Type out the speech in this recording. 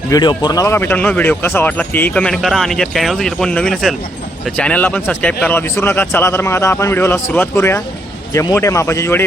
Video पूर्ण बघा मित्रांनो. व्हिडिओ कसा वाटला तेही कमेंट करा आणि जर चॅनल जर कोण नवीन असेल तर चॅनलला पण सबस्क्राईब करायला विसरू नका. चला तर मग आता आपण व्हिडिओला सुरुवात करूया. जे मोठे मापाचे जोडी.